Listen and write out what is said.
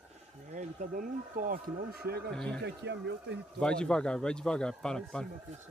É, ele tá dando um toque, não chega aqui, que aqui é meu território. Vai devagar, vai devagar, para, para. Cima, pessoal.